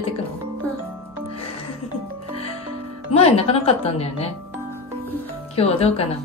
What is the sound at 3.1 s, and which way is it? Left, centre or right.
A woman's voice, centre.